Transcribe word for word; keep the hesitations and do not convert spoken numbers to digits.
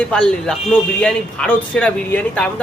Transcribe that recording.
পারলে লখনৌ বিরিয়ানি ভারত সেরা বিরিয়ানি, তার মধ্যে।